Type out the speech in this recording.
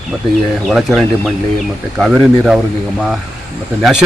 ಮತ್ತು ಈ ಒಳಚರಂಡಿ ಮಂಡಳಿ ಮತ್ತು ಕಾವೇರಿ ನೀರಾವರಿ ನಿಗಮ ಮತ್ತು ನ್ಯಾಷನಲ್.